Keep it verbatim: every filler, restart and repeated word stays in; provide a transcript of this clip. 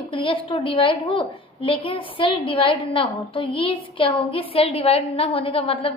Nucleus तो divide हो लेकिन सेल डिवाइड ना हो, तो ये क्या होगी, सेल डिवाइड ना होने का मतलब।